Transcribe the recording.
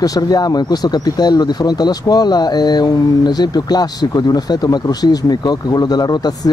Che osserviamo in questo capitello di fronte alla scuola è un esempio classico di un effetto macrosismico, che è quello della rotazione.